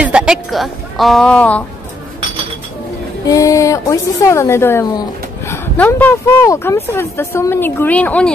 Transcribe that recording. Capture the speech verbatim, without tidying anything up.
Is the egg? ああ。えー、美味しそうだね、どれも。Number four comes with the so many green onions.